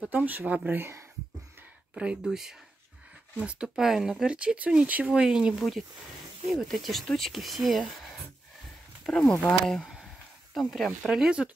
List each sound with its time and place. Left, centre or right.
0.1 s speech: right
2.2 s speech: centre
3.3 s speech: centre
3.6 s speech: centre
4.3 s speech: centre
5.6 s speech: centre
9.0 s speech: centre
10.0 s a sound: centre
11.1 s speech: centre